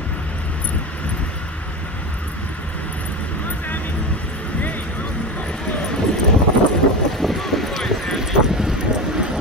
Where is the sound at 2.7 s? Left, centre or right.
Left.